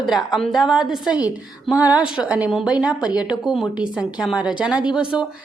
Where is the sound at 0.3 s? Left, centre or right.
Centre.